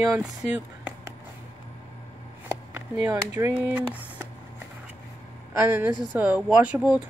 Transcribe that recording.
Neon Soup, Neon Dreams, and then this is a washable.